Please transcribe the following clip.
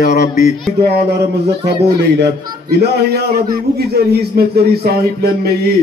Ya Rabbi, dualarımızı kabul eyle. İlahi ya Rabbi, bu güzel hizmetleri sahiplenmeyi.